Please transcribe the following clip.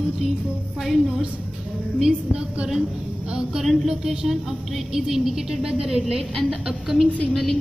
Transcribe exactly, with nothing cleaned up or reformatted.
Three, four, five nodes means the current uh, current location of train is indicated by the red light and the upcoming signaling.